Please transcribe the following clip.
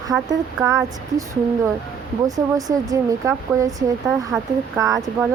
হাতের কাজ কি সুন্দর। বসে বসে যে মেকআপ করেছে তার হাতের কাজ বলো।